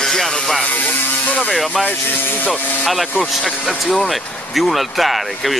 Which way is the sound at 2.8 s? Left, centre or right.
Centre.